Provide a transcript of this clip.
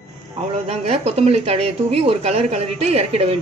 அவ்வளோதாங்க. கொத்தமல்லி தழையை தூவி ஒரு கலர் கலரிட்டு இறக்கிட வேண்டியது.